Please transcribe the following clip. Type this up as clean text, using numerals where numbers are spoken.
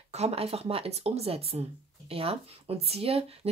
Komm einfach mal ins Umsetzen, ja, und ziehe eine